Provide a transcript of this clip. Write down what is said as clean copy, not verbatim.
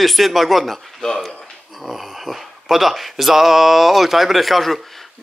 Sedma godina. Da, da. Pa da, za oldtimere kažu.